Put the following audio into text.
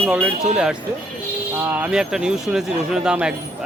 Already চলে আসছে। আমি একটা নিউজ শুনেছি রসুনের দাম।